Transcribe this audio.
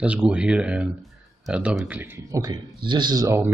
Let's go here and double clicking. Okay, this is our